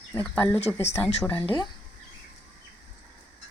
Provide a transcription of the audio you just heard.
మీకు పళ్ళు చూపిస్తాను చూడండి.